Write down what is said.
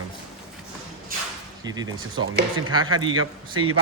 ขีดที่ 1 12 นิ้วสินค้าค่าดีครับ4บาท